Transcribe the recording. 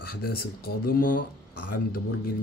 الأحداث القادمة عند برج.